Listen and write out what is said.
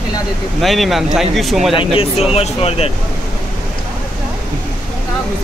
खिला देती हूँ। नहीं नहीं ma'am, thank you so much. Thank you so much for that.